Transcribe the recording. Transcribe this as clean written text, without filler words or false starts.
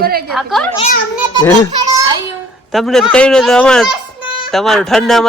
તમને તો કહ્યું ને તો અમારે તમારું ઠંડામાં.